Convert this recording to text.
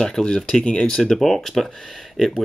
Sacrilege of taking it outside the box, but it